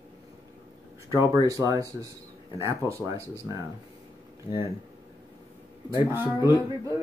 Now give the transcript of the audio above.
Strawberry slices and apple slices now. And maybe some blue.